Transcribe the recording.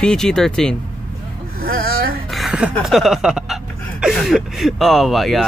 PG-13. Oh my god.